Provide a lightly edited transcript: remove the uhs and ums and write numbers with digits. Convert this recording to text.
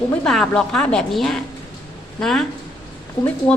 กูไม่บาปหรอกพระแบบนี้ นะ กูไม่กลัว